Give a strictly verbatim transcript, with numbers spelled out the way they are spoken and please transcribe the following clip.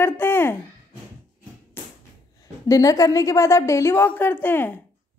करते हैं? डिनर करने के बाद आप डेली वॉक करते हैं?